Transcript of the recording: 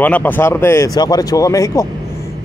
Van a pasar de Ciudad Juárez, Chihuahua, México.